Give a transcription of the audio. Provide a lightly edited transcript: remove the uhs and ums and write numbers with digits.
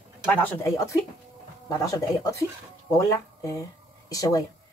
بعد 10 دقايق اطفي، بعد 10 دقايق اطفي واولع الشوايه.